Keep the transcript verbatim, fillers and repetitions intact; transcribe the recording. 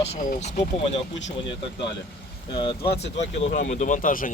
Вашого скопування, окучування і так далі. Е, двадцять два кілограми довантаження.